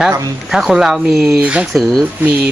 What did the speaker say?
ถ้าคนเรามีหนังสือมี